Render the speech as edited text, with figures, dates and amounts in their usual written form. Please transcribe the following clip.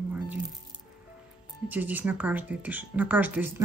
Один. Видите, здесь на каждой.